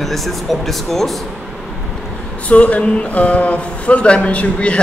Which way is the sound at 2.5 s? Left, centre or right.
Left.